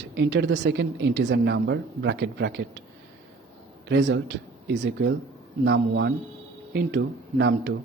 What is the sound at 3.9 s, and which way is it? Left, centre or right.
Speech, right.